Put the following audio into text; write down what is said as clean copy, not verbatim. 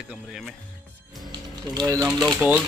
कमरे में। तो गाइस हम लोग खोल।